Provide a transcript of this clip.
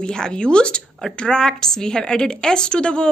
We have used attracts. We have added S to the verb.